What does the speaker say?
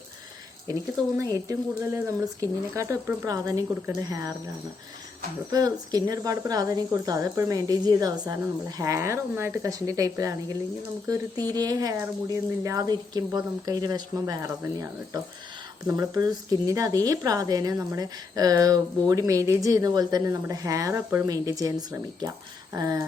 എനിക്ക് തോന്നുന്നു ഏറ്റവും കൂടുതൽ നമ്മൾ സ്കിന്നിനെക്കാട്ടും എപ്പോഴും പ്രാധാന്യം കൊടുക്കേണ്ടത് ഹെയറിനാണ്. നമ്മളിപ്പോൾ സ്കിന്നിന് ഒരുപാട് പ്രാധാന്യം കൊടുത്തു അതെപ്പോഴും മെയിൻറ്റെയിൻ ചെയ്ത് അവസാനം നമ്മൾ ഹെയർ ഒന്നായിട്ട് കഷണ്ടി ടൈപ്പിലാണെങ്കിൽ നമുക്കൊരു തീരെ ഹെയർ മുടിയൊന്നും ഇല്ലാതെ ഇരിക്കുമ്പോൾ നമുക്കതിന്റെ വിഷമം വേറെ തന്നെയാണ് കേട്ടോ. അപ്പം നമ്മളെപ്പോഴും സ്കിന്നിന്റെ അതേ പ്രാധാന്യം നമ്മുടെ ബോഡി മെയിൻറ്റെയിൻ ചെയ്യുന്ന പോലെ തന്നെ നമ്മുടെ ഹെയർ എപ്പോഴും മെയിൻറ്റെയിൻ ചെയ്യാൻ ശ്രമിക്കുക.